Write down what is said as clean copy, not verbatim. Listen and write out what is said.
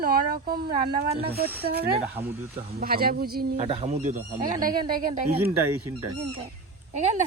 রকম রান্না বান্না করতে হবে। একটা হামু দিয়ে তো, হামু। ভাজাভুজি নিয়ে। একটা হামু দিয়ে দাও, হামু। এখানটা, এখানটা, এখানটা, এইখানটা, এইখানটায়। এখানটা, এখানটা।